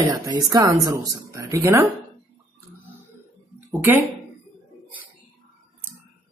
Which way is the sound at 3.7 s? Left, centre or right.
Centre.